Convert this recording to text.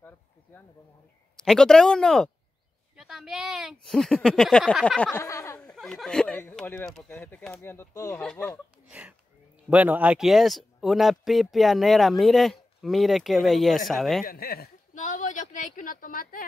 ¡Encontré uno! Yo también. Y todo, Oliver, porque se te quedan viendo todos a vos. Bueno, aquí es una pipianera, mire, mire qué belleza, ¿ve? No, vos, yo creí que una tomatera.